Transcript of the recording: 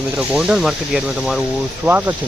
મિત્રો, ગોંડલ માર્કેટ યાર્ડમાં તમારું સ્વાગત છે.